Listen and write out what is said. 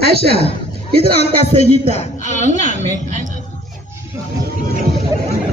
Aisha, i taara an ta seji ta. N k'a mɛn.